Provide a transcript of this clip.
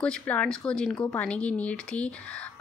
कुछ प्लांट्स को जिनको पानी की नीड थी।